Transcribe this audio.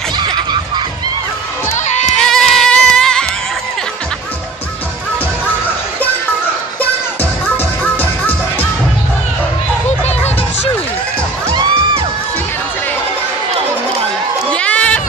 Who bought her them shoes? She had them today. Yes.